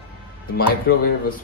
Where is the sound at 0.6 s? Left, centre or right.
Left.